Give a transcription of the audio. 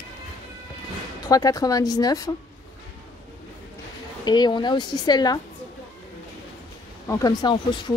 3,99 €. Et on a aussi celle-là, comme ça en fausse